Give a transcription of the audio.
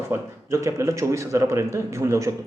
जो की आपल्याला 24,000पर्यंत घेऊन जाऊ शकतो.